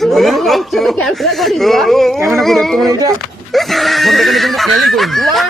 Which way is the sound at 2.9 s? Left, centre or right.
Centre.